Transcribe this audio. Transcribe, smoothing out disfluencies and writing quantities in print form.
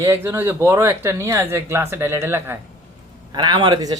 একজন ওই যে বড় একটা নিয়ে যে গ্লাসে ঢেলে ঢেলে খায়, আর আমার দিছে।